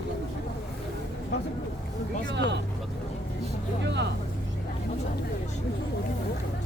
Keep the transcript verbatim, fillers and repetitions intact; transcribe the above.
마스크.